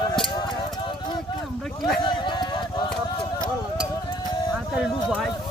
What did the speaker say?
তাড়াতাড়ি লু ভাই।